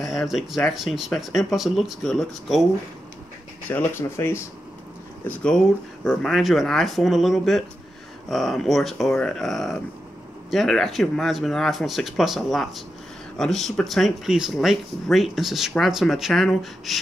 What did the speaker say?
Has the exact same specs, and plus it looks good. It looks gold. See how it looks in the face? It's gold. It reminds you of an iPhone a little bit. Yeah, it actually reminds me of an iPhone 6 Plus a lot. This is Super Tank. Please like, rate, and subscribe to my channel.